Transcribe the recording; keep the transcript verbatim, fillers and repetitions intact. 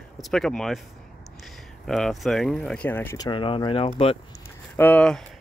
Let's pick up my uh, thing. I can't actually turn it on right now, but uh,